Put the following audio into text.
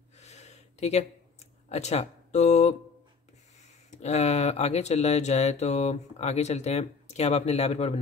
ठीक है। अच्छा, तो आगे चला जाए तो आगे चलते हैं कि अब आपने लैब रिपोर्ट।